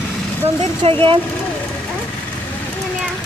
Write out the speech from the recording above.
Donde ir chaigen?